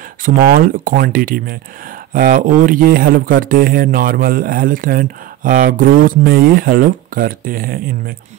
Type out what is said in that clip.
Small quantity में, और ये हेल्प करते हैं normal health and growth में, ये हेल्प करते हैं इनमें।